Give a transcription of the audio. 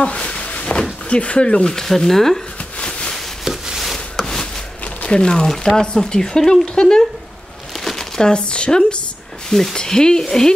Die Füllung drinne. Genau, da ist noch die Füllung drinne. Da ist Shrimps mit Hähnchen.